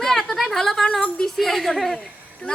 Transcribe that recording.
এতটাই ভালো পাও নক দিছি এই জন্য।